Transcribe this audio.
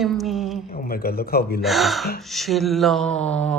Me. Oh my God, look how we love this. Sheila.